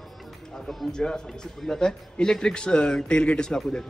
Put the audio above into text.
आपका बूट जो है आसानी से खुल जाता है। Electric tell gate इसमें आपको देखने।